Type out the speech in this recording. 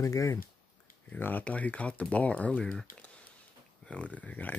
The game. You know, I thought he caught the ball earlier. He got